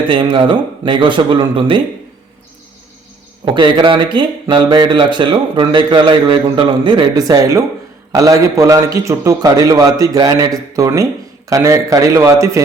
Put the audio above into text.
అయితే ఏం కాదు, నెగోషియబుల్ ఉంటుంది. ఒక ఎకరానికి 47 లక్షలు, 2 ఎకరాల 20 గుంటలు ఉంది. Red soil. అలాగే పొలానికి చుట్టూ కడీలు వాతి గ్రానైట్తోని కడీలు వాతి.